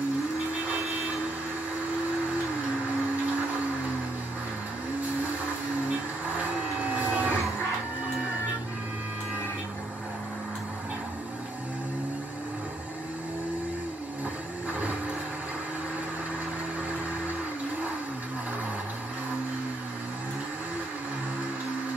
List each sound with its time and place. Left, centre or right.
6.9 s printer: right